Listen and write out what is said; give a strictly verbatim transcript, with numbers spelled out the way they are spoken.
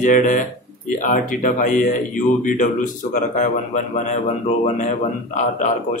Z है, ये R theta phi है, U V W से शो कर रखा है, one one one है, one row one है, one are are cos.